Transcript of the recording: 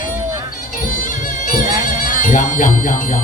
ยัง